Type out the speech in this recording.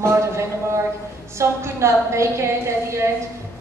Martin Vandermark. Some could not make it at the end.